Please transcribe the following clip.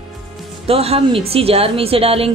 तो हम mixie jar में इसे डालेंगे।